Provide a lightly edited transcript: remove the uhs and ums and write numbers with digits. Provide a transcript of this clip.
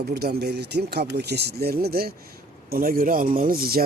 Buradan belirteyim. Kablo kesitlerini de ona göre almanız icap.